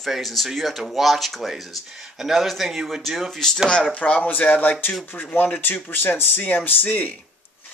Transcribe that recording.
Phase, and so you have to watch glazes. Another thing you would do if you still had a problem was add like 1 to 2% CMC.